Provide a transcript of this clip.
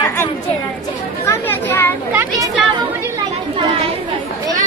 And Gerald. Come here, Gerald. Which flower would you like to buy?